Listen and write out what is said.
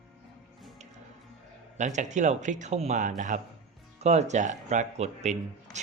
หลังจากที่เราคลิกเข้ามานะครับ ก็จะปรากฏเป็น